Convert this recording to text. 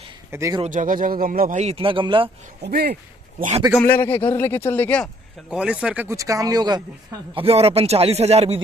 ये देख रहे हो जगह जगह गमला भाई, इतना गमला। अबे वहां पे गमला रखा है, घर लेके चल ले क्या? कॉलेज सर का कुछ काम नहीं होगा। अबे और अपन 40,000 भी।